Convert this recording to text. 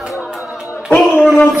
Uno.